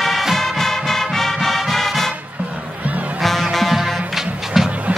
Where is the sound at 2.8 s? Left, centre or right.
Right.